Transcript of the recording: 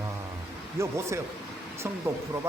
이거 보세요. 청도 프로바.